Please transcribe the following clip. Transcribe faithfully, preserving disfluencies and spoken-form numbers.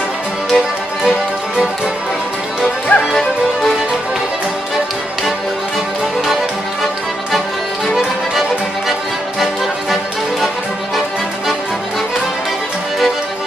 (no speech)